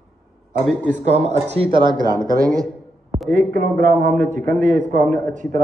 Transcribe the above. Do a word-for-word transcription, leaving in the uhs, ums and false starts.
अभी इसको हम अच्छी तरह ग्राइंड करेंगे। एक किलोग्राम हमने चिकन लिया, इसको हमने अच्छी तरह।